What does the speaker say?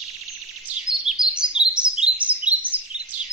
(no speech)